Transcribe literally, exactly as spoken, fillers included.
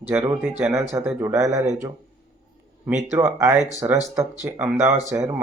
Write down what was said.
જરૂરથી ચેનલ સાથે જોડાયેલા રહેજો. મિત્રો, આ એક સરસ તક છે અમદાવાદ શહેરમાં.